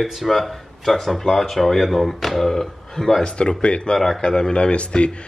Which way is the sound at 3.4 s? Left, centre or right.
Left.